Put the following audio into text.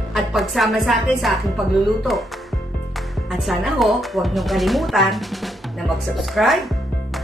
At pagsama sa akin sa aking pagluluto. At sana ho, huwag niyong kalimutan na mag-subscribe,